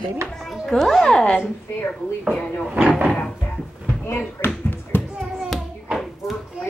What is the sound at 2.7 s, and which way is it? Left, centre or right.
Speech, right.